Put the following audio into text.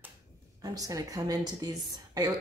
I'm just gonna come into these.